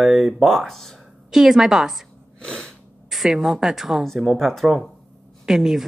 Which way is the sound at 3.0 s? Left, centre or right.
Centre.